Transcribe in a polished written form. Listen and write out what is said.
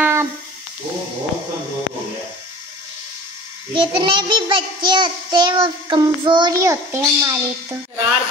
वो बहुत कमजोर हो गया। जितने भी बच्चे होते हैं वो कमजोर ही होते हैं हमारे तो।